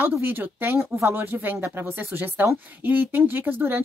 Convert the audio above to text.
Do vídeo tem o valor de venda para você, sugestão, e tem dicas durante